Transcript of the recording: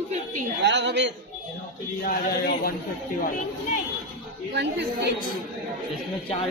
50. 1120. फिर ये आ जाएगा 150 वाला। 150. इसमें चार।